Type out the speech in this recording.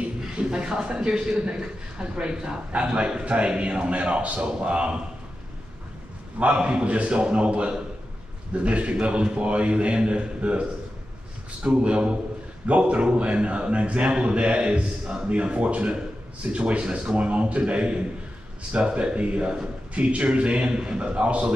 Because you're doing a great job. I'd like to tag in on that also. A lot of people just don't know what the district level employees and the school level go through. And an example of that is the unfortunate situation that's going on today and stuff that the teachers and but also